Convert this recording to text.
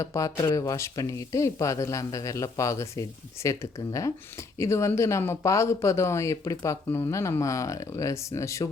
பாத்திரமே wash பண்ணிக்கிட்டு இப்போ அதில் அந்த வெள்ளைப்பாகு சேர்த்துக்குங்க. இது வந்து நம்ம பாகுபதம் எப்படி பார்க்கணுன்னா, நம்ம சுகர்.